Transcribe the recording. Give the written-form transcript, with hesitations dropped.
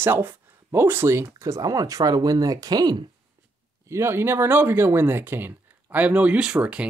Mostly because I want to try to win that cane. You know, you never know if you're going to win that cane. I have no use for a cane.